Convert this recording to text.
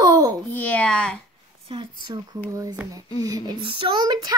Yeah. That's so cool, isn't it? It's so metallic.